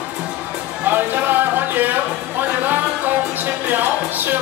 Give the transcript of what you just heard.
来，再来欢迎咱公清寮。